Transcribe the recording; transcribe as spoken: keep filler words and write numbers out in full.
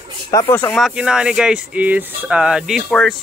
Tapos ang makina ni guys is uh, D four C.